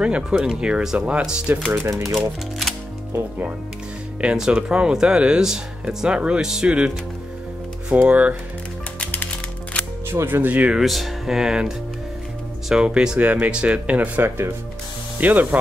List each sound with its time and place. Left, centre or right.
0.0 s speech: centre
1.7 s speech: right
4.2 s speech: centre
8.1 s speech: centre
9.0 s music: left
10.0 s speech: right
10.8 s speech: centre; by 14.5 s right
15.1 s speech: right